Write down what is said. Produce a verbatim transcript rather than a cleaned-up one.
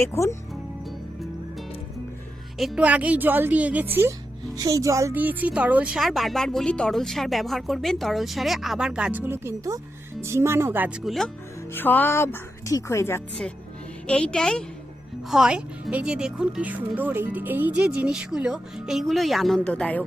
দেখুন, একটু আগেই জল দিয়ে গেছি, সেই জল দিয়েছি তরল সার। বারবার বলি তরল সার ব্যবহার করবেন, তরল সারে আবার গাছগুলো কিন্তু ঝিমানো গাছগুলো সব ঠিক হয়ে যাচ্ছে। এইটাই হয়। এই যে দেখুন কি সুন্দর, এই এই যে জিনিসগুলো, এইগুলোই আনন্দদায়ক।